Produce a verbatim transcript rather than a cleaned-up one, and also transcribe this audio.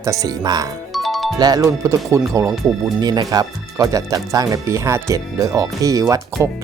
ชสีมา และรุ่นพุทธคุณของหลวงปู่บุญนี่นะครับ ก็จะจัดสร้างในปี ห้าเจ็ด โดยออกที่วัดโคก